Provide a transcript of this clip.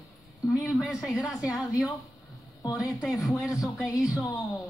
Mil veces gracias a Dios por este esfuerzo que hizo.